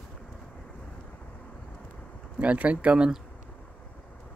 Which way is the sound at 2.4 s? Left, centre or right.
Right.